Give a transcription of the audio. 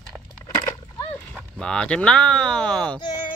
បាទចំណោ។